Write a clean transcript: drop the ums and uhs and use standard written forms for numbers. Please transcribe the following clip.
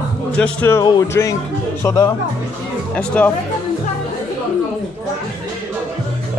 Just to drink soda and stuff.